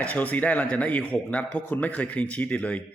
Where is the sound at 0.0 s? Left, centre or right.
Left.